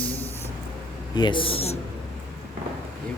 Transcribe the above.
Yes.